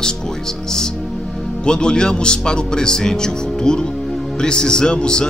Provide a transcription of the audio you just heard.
As coisas. Quando olhamos para o presente e o futuro, precisamos